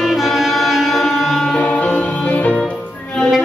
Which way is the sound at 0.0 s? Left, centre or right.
Centre.